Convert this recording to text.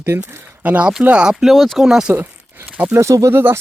आणि आपल्यावरच कोण असं आपल्यासोबतच असं.